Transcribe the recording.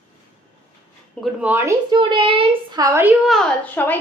Good morning students, how are you all? সবাই।